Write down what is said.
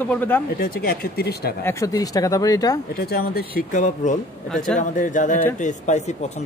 পড়বে দাম? এটা হচ্ছে কি 130 টাকা। 130 টাকা। তারপরে এটা? এটা হচ্ছে আমাদের শিক কাবাব রোল। এটা হচ্ছে আমাদের যারা একটু স্পাইসি পছন্দ।